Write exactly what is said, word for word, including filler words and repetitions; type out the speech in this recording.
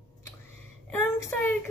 And I'm excited.